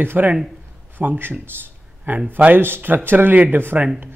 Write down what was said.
Different functions and 5 structurally different.